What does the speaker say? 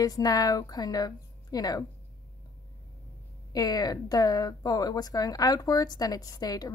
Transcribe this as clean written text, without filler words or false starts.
Is now kind of, you know, the ball, it was going outwards, then it stayed